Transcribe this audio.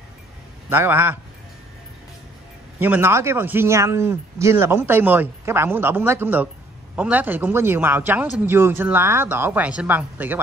Đó các bạn ha. Như mình nói cái phần xi nhan zin là bóng T10, các bạn muốn đổi bóng led cũng được. Bóng led thì cũng có nhiều màu trắng, xanh dương, xanh lá, đỏ, vàng, xanh băng tùy các bạn.